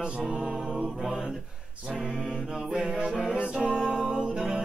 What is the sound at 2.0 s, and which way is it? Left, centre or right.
Mantra, right.